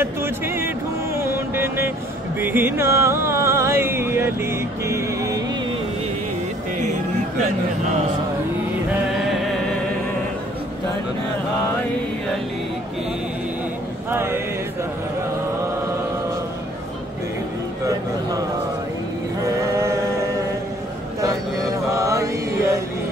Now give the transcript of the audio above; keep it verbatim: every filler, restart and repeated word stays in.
तुझे ढूंढने बीनाई अली की, तेरी तन्हाई है तन्हाई अली की, हाय ज़हरा तेरी तन्हाई है तन्हाई अली।